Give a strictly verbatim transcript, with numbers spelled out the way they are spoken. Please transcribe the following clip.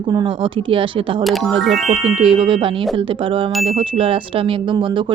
কোনো অতিথি আসে, তাহলে তোমরা ঝটপট কিন্তু এইভাবে বানিয়ে ফেলতে পারো। আর আমার দেখো, চুলার আঁচটা আমি একদম বন্ধ করে।